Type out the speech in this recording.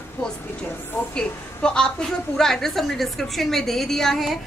Hospital. Okay, तो आपको जो पूरा एड्रेस हमने डिस्क्रिप्शन में दे दिया है।